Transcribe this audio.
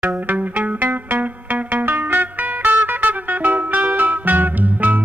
(no speech)